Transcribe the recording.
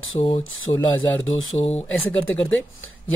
16,200, ऐसे करते करते।